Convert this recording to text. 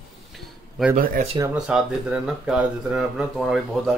भाई बस ऐसे ही ना अपना साथ देते रहना, प्यार देते रहना अपना, तुम्हारा भाई बहुत आगे।